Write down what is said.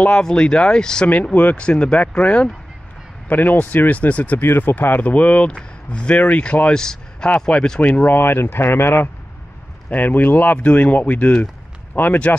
Lovely day, cement works in the background, but in all seriousness, it's a beautiful part of the world, very close, halfway between Ryde and Parramatta, and we love doing what we do. I'm